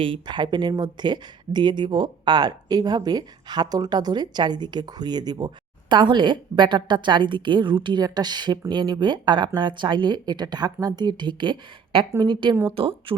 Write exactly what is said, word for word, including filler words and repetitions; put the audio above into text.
এই ফ্রাই প্যানের মধ্যে দিয়ে দিব আর এইভাবে হাতলটা ধরে চারিদিকে ঘুরিয়ে দিব। তাহলে ব্যাটারটা চারিদিকে রুটির একটা শেপ নিয়ে নেবে। আর আপনারা চাইলে এটা ঢাকনা দিয়ে ঢেকে এক মিনিটের মতো।